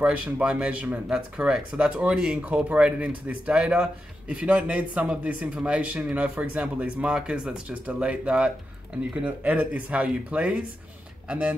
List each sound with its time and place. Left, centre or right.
0.0 s speech: centre
0.8 s speech: right
1.1 s speech: centre